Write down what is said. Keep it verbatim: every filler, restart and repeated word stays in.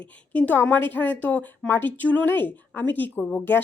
কিন্তু আমার এখানে তো মাটির চুলো নেই, আমি কি করব? গ্যাস।